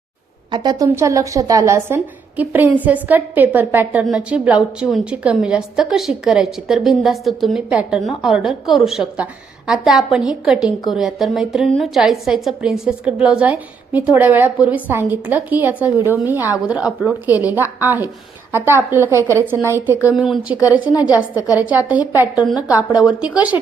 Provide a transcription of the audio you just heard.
आता तुमच्या लक्षात आलं असेल की princess cut paper पॅटर्नची ब्लाऊजची उंची कमी जास्त कशी करायची. तर बिंदास्त तुम्ही पॅटर्न ऑर्डर करू शकता. आता आपण हे कटिंग करूया. तर मैत्रिणींनो, 40 साईजचा princess cut blouse आहे. मी थोड्या वेळापूर्वी सांगितलं की याचा व्हिडिओ मी या अगोदर अपलोड केलेला आहे. आता आपल्याला काय करायचं ना, इथे कमी उंची करायची ना जास्त करायची. आता हे पॅटर्न कापडावरती कसे